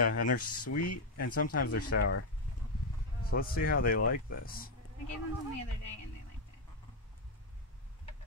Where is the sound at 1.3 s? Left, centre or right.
Left.